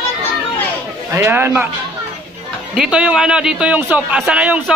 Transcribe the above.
Ayan, dito yung ano, dito yung soap. Asa na yung soap?